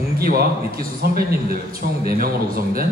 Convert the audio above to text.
동기와 위기수 선배님들 총 4명으로 구성된.